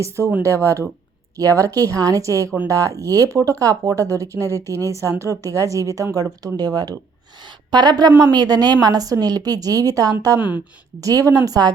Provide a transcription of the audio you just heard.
ఉండేవారు. ఎవరికీ హాని చేయకుండా ఏ పూటకు ఆ పూట దొరికినది తిని సంతృప్తిగా జీవితం గడుపుతుండేవారు. పరబ్రహ్మ మీదనే మనస్సు నిలిపి జీవితాంతం జీవనం.